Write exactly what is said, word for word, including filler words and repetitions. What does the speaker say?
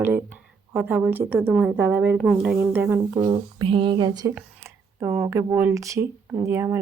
কথা বলছি। তো তোমাদের দাদাভাইয়ের ঘুমটা কিন্তু এখন পুরো ভেঙে গেছে। তো ওকে বলছি যে আমার।